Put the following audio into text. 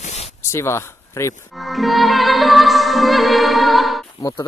Siwa, rip. Mutta.